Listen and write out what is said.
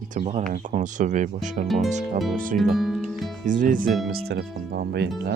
İtibaren konusu ve başarılı oyuncu kadrosuyla izleyicilerimiz tarafından beğenilen.